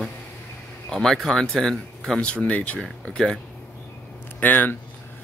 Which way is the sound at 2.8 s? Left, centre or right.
Centre.